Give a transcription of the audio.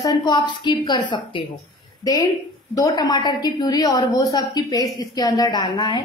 लहसुन को आप स्किप कर सकते हो। Then 2 टमाटर की प्यूरी और वो सब की पेस्ट इसके अंदर डालना है।